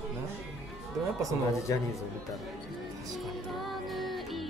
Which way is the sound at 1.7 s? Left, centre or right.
Left.